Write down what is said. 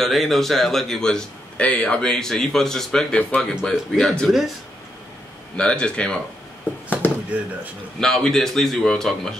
There ain't no shot at Lucki, but hey, I mean, shit, you felt disrespected, fuck it, but we got to do this? Nah, that just came out. We did that shit. Nah, we did Sleazy World talking about.